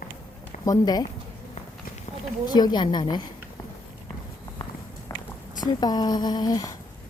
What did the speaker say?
뭔데? 기억이 안 나네. 출발.